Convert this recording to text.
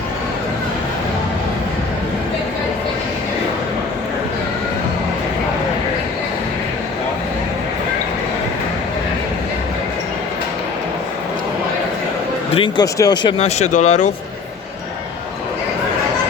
Drink kosztuje 18 dolarów.